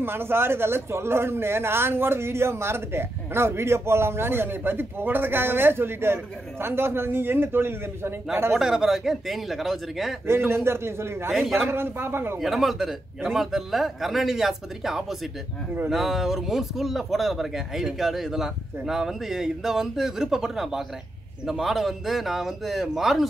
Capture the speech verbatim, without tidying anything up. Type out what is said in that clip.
மனசார இதெல்லாம் சொல்லணும்னு நான் கூட வீடியோ மறந்துட்டேன். ஆனா ஒரு வீடியோ போடலாம்னு என்னை பத்தி புகழறதுக்காகவே சொல்லிட்டாரு. சந்தோஷமா. நீங்க என்ன தொழில் தம்பி சொன்னீங்க? நான் போட்டோகிராஃபரா இருக்கேன். தேனியில கடை வச்சிருக்கேன். தேனியில எந்த இடத்துலயும் சொல்லுங்க. தேனி வந்து பாப்பாங்களா? இடமால் தெரு, இடமால் தெருல கருணாநிதி ஆஸ்பத்திரிக்கு ஆப்போசிட். நான் ஒரு மூணு ஸ்கூல்ல போட்டோகிராஃபர் இருக்கேன். ஐடி கார்டு இதெல்லாம் நான் வந்து இந்த வந்து விருப்பப்பட்டு நான் பாக்குறேன். இந்த மாடை வந்து நான் வந்து மாடுன்னு.